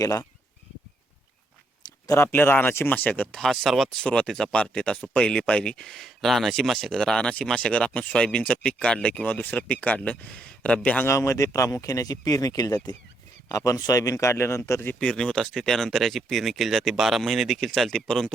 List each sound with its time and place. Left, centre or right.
0.0 s speech: left
2.0 s speech: left
2.3 s speech: left
3.3 s speech: centre
3.8 s speech: centre
11.0 s speech: left
13.5 s a man's voice: left
14.9 s speech: centre